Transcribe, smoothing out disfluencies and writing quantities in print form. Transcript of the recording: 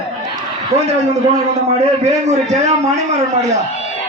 கோவிந்தராஜ் வந்து கோணல் வந்த மாடு. வேங்கூர் ஜெயா மணிமாறன் மாடியா.